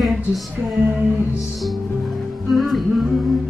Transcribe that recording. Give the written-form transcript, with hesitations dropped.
Empty skies.